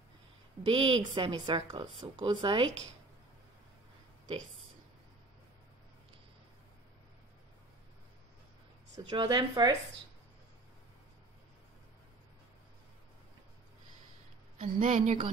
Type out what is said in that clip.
Big semicircles. So it goes like this. So draw them first. And then you're going